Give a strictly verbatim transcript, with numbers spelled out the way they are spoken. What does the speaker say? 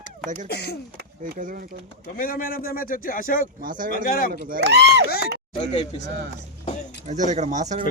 దగ్గరికి ఇక్కడ చూడండి కొంచెం. తొమ్మిదో man of the match వచ్చి అశోక్. మా సైడ్ కూడా బంగారం. చూడాలి ఒకసారి. ఓకే, ఇప్పిస్తాను. మంచిగా ఇక్కడ మా సైడ్.